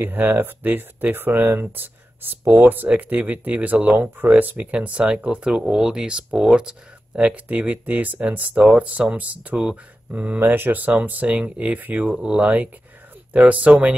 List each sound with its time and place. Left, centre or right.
0.0 s speech: right; by 6.2 s centre
6.3 s speech: centre
7.4 s speech: right
10.4 s speech: right